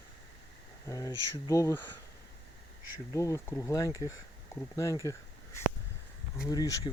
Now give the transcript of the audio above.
Чудових, чудових, кругленьких, крупненьких горішків.